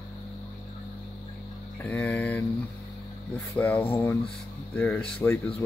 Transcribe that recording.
And the flowerhorns, they're asleep as well.